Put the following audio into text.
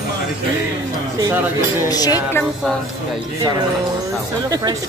Shake lang ko. Kay isa ra man ang asawa. Solo fresh.